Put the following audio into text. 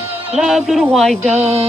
Love little white dove.